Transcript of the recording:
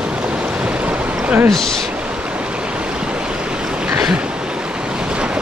よし。